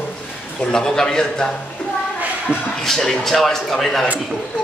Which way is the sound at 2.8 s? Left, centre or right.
Centre.